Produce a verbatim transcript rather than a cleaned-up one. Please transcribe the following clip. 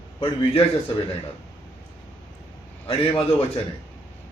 पण विजयाच्या सभेला येणार आणि हे माझं वचन आहे.